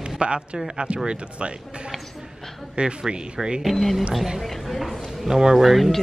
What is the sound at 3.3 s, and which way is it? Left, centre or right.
Speech, centre.